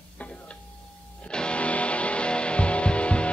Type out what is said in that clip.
(no speech)